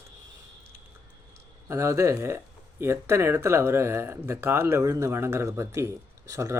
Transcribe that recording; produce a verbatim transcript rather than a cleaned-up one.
அதாவது எத்தனை இடத்துல அவர் இந்த காலில் விழுந்து வணங்குறதை பற்றி சொல்கிறார்.